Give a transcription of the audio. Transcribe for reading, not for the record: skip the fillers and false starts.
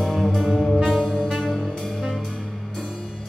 (no speech)